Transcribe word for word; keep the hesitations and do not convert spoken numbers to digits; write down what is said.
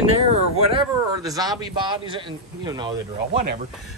There or whatever, or the zombie bodies, and you know the drill, whatever.